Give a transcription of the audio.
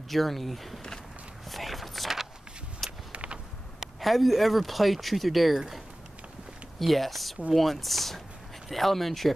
Journey. Favorite song. Have you ever played Truth or Dare? Yes, once. In elementary, I